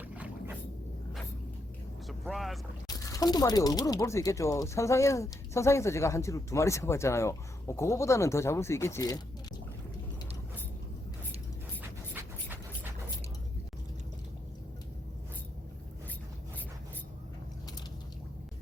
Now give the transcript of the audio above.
Surprise. 한두 마리 얼굴은 볼 수 있겠죠. 선상에서 제가 한치를 두 마리 잡았잖아요. 그거보다는 더 잡을 수 있겠지.